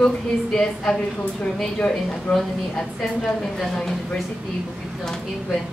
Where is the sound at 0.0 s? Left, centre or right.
Centre.